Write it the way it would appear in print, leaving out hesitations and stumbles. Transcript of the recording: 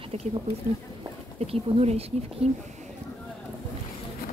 Takiego, powiedzmy, takiej ponurej śliwki.